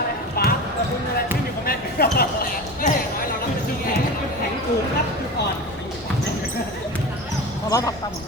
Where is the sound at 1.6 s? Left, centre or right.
Left.